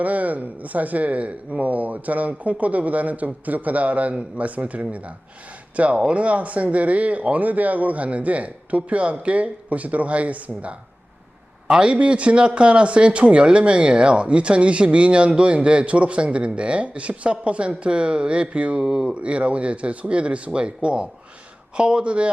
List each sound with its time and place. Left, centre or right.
0.0 s speech: right
11.7 s speech: right
11.9 s speech: right
19.2 s speech: right